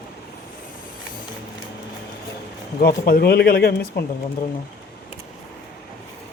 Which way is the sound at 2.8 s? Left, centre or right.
Left.